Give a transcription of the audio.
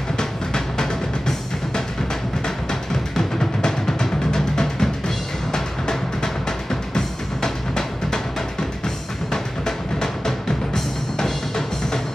(no speech)